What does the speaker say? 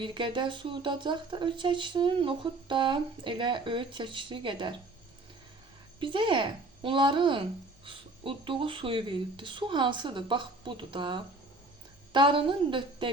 Bir qədər su udacaqdır öz çəkisinin, noxud da elə öz çəkisi qədər. Bizə onların udduğu suyu veribdir. Su hansıdır? Bax budur da. Darının 1/4.